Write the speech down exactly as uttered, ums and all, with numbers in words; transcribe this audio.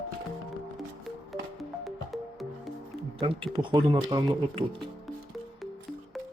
Антенки, походу, напевно, отут.